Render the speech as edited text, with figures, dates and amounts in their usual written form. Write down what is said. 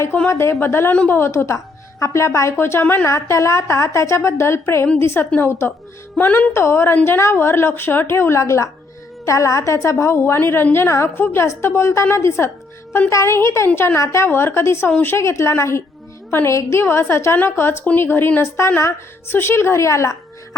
बायकोमध्ये बदल अनुभवत होता. आपल्या बायकोच्या मनात त्याला आता त्याच्याबद्दल प्रेम दिसत नव्हतं, म्हणून तो रंजनावर लक्ष ठेवू लागला. त्याला त्याचा भाऊ आणि रंजना खूप जास्त बोलताना दिसत, पण त्यानेही त्यांच्या नात्यावर कधी संशय घेतला नाही. पण एक दिवस अचानकच कुणी घरी नसताना सुशील घरी आला.